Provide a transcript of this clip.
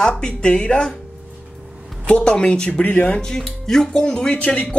A piteira totalmente brilhante e o conduíte ele